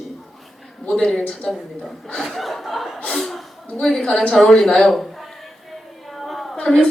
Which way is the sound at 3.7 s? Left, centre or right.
Centre.